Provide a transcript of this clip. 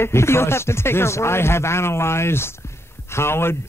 You'll have to take her word. I have analyzed Howard.